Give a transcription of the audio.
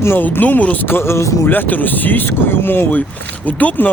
Одному розмовляти російською мовою, удобно.